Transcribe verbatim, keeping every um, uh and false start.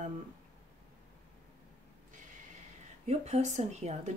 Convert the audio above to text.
Um, your person here, the